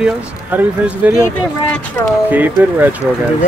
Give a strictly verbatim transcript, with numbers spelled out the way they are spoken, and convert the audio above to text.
How do we finish the video? Keep it retro. Keep it retro, guys.